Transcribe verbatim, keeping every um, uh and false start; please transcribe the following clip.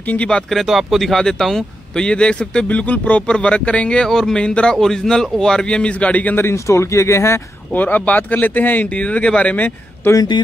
की बात करें तो आपको दिखा देता हूं, तो ये देख सकते हो बिल्कुल प्रॉपर वर्क करेंगे और Mahindra original O R V M इस गाड़ी के अंदर इंस्टॉल किए गए हैं। और अब बात कर लेते हैं इंटीरियर के बारे में, तो इंटीरियर।